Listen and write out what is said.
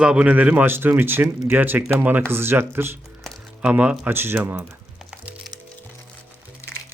Abonelerim açtığım için gerçekten bana kızacaktır. Ama açacağım abi.